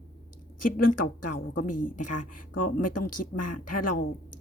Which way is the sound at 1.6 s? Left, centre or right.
Left.